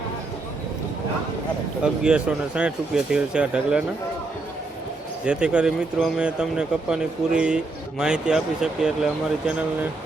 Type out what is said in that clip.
1160 રૂપિયા થયેલ છે આ ઢગલાના. જેથી કરી મિત્રો, અમે તમને કપાની પૂરી માહિતી આપી શકીએ, એટલે અમારી ચેનલને.